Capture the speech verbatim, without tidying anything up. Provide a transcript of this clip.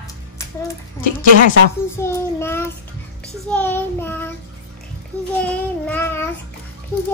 Chị, chị hát sao? P J Mask, P J Mask, P J Mask.